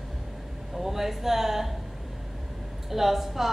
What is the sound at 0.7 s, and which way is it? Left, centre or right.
Speech, centre.